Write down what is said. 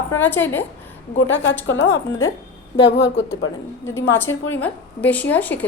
আপনারা চাইলে গোটা কাঁচকলাও আপনাদের ব্যবহার করতে পারেন, যদি মাছের পরিমাণ বেশি হয় সেক্ষেত্রে।